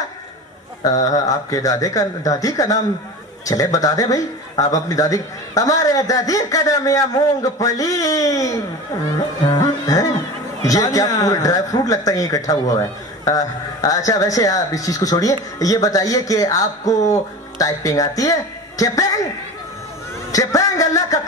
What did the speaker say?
आपके दादी का नाम चले बता दें भाई, आप अपनी दादी। हमारे दादी का नाम है मूंगफली। हैं? ये क्या पूरा ड्राई फ्रूट लगता है ये इकट्ठा हुआ है। अच्छा वैसे आप इस चीज को छोड़िए, ये बताइए कि आपको टाइपिंग आती है? टाइपिंग, टाइपिंग अल्लाह का।